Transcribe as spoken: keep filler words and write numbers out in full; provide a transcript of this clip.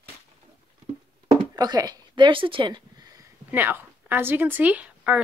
Okay, there's the tin. Now, as you can see, our